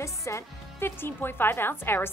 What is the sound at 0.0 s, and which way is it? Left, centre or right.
A woman's voice, left.